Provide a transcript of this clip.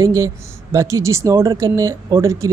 लेंगे। बाकी जिसने ऑर्डर करने, ऑर्डर के लिए।